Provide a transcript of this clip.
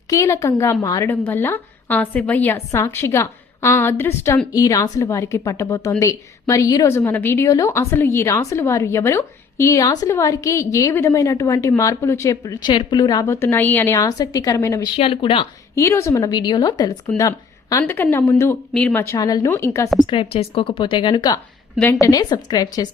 కీలకంగా మారడం వల్ల ఆ శివయ్య సాక్షిగా ఆ అదృష్టం ఈ రాసుల వారికి పట్టబోతోంది. మరి ఈ రోజు మన వీడియోలో అసలు ఈ రాసుల వారు ఎవరు, ఈ రాసుల వారికి ఏ విధమైనటువంటి మార్పులు చేర్పులు రాబోతున్నాయి అనే ఆసక్తికరమైన విషయాలు కూడా ఈ రోజు మన వీడియోలో తెలుసుకుందాం. అంతకన్నా ముందు మీరు మా ఛానల్ను ఇంకా సబ్స్క్రైబ్ చేసుకోకపోతే గనుక వెంటనే సబ్స్క్రైబ్ చేసుకోండి.